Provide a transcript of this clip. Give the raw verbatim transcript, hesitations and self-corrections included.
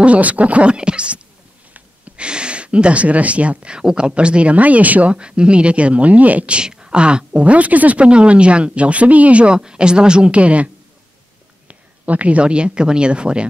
Els cocones. Desgraciat, ho cal pas dir mai, això. Mira que és molt lleig. Ah, ho veus que és espanyol, en Jan? Ja ho sabia jo, és de la Jonquera. La cridòria que venia de fora.